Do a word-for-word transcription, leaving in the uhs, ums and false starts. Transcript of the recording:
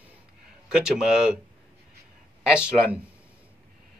Customer Excellence.